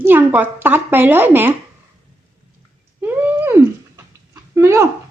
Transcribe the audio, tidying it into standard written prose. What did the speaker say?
ยังก็ตัดไปเลยแหม ไม่รู้